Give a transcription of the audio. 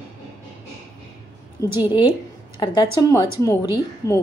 जिरे, अर्धा चम्मच मोहरी.